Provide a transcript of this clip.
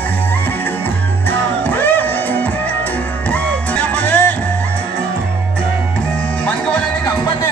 Man·giparangni gambate.